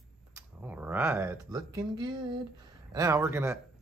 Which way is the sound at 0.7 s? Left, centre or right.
Centre.